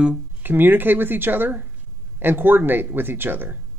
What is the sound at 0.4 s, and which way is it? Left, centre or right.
Speech, right.